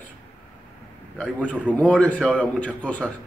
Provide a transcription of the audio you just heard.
Hay muchos rumores, se hablan muchas cosas.